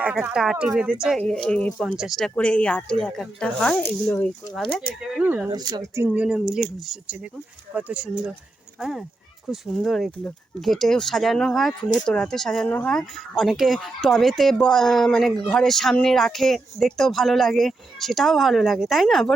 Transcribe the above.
এক একটা আটি বেঁধেছে, এই 50টা করে এই আটি এক একটা হয়। এগুলো এইভাবে সব তিনজনে মিলে ঘুষছে। দেখুন কত সুন্দর, হ্যাঁ, খুব সুন্দর। এগুলো গেটেও সাজানো হয়, ফুলের তোড়াতে সাজানো হয়, অনেকে টবেতে মানে ঘরের সামনে রাখে, দেখতেও ভালো লাগে, সেটাও ভালো লাগে, তাই না?